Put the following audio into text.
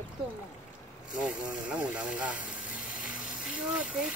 No, na mus nrad mus nqa.